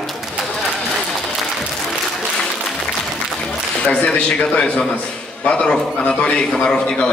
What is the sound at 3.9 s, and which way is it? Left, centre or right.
A man's voice, left.